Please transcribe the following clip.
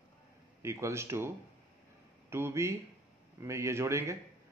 Equals to 2b में ये जोड़ेंगे।